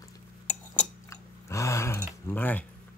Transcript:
ああ、うまい。